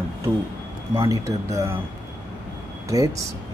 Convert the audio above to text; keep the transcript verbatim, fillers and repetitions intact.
To monitor the trades.